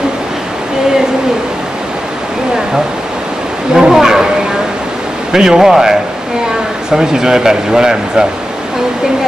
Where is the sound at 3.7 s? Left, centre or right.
Centre.